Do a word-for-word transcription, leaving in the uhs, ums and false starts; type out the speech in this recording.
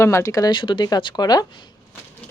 Multi কালারের সুতো দিয়ে কাজ করা।